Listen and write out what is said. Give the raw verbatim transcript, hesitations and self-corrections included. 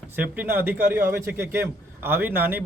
સેફ્ટીના અધિકારીઓ આવે છે કે કેમ? આવી નાની.